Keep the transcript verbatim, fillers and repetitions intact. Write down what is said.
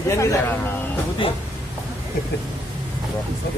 Putih.